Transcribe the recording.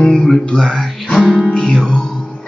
Hungry black eel.